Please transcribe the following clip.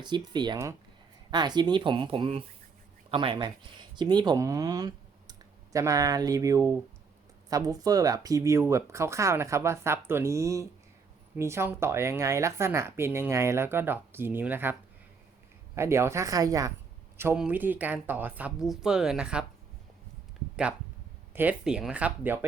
คลิปเสียง คลิปนี้ผมเอาใหม่ใหม่คลิปนี้ผม จะมารีวิว ซับวูเฟอร์แบบ preview แบบคร่าวๆนะครับ ว่า sub ตัวนี้ มีช่องต่อยังไง ลักษณะเป็นยังไง แล้วก็ดอกกี่นิ้วนะครับ แล้วเดี๋ยวถ้าใครอยากชมวิธีการต่อซับวูเฟอร์นะครับ กับ test เสียงนะครับ เดี๋ยวไป